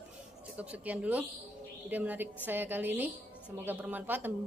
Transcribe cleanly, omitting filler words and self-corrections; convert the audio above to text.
Cukup sekian dulu video menarik saya kali ini. Semoga bermanfaat dan.